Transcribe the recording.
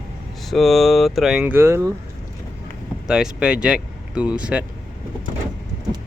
So triangle, tie spare jack, tool set.